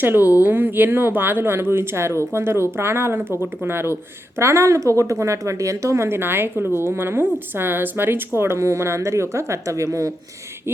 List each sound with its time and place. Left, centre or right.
0.0 s speech: right